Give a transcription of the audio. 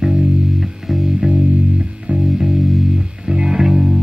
(no speech)